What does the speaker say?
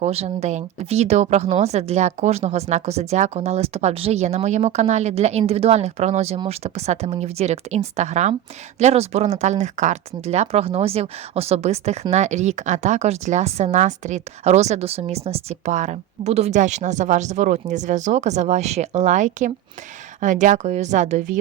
Кожен день. Відеопрогнози для кожного знаку зодіаку на листопад вже є на моєму каналі. Для індивідуальних прогнозів можете писати мені в Дірект Інстаграм, для розбору натальних карт, для прогнозів особистих на рік, а також для синастрії, розгляду сумісності пари. Буду вдячна за ваш зворотній зв'язок, за ваші лайки. Дякую за довіру.